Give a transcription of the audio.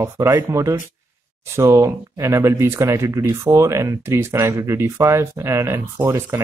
Of right motor. So enable B is connected to D4, N3 is connected to D5, and N4 is connected.